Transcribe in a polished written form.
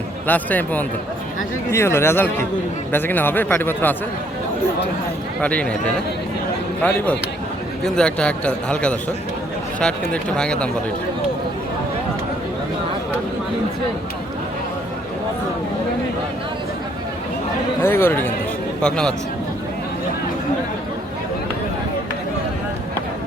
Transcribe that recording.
Last time পর্যন্ত কি হলো, রেজাল্ট কি? বেচা কিনা হবে? পাটিপত্র আছে? পাটি নেই, তাই না? পাটিপত্র কিন্তু একটা একটা হালকা দর্শক, 60 কিন্তু একটু ভাঙে দাম বলে এটা। এই গরুটি কিন্তু বকনা বাচ্চা।